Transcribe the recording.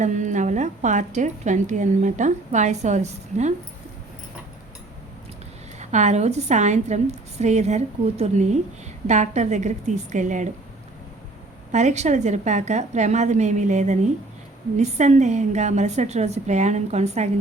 నవల పార్ట్ 20 అనమాట. Voice over ఇస్తున్నా. ఆ రోజు సాయంత్రం శ్రీధర్ కూతుర్ని డాక్టర్ దగ్గరికి తీసుకెళ్ళాడు. పరీక్షలు జరిపాక ప్రమాదమేమీ లేదని నిస్సందేహంగా మరుసటి రోజు ప్రయాణం.